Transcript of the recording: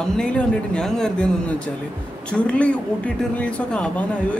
തമ്മിൽ കണ്ടിട്ട് ഞാൻ കരുതിയതെന്ന് വെച്ചാൽ ചുരുളി OTT റിലീസൊക്കെ ആവാനായോ.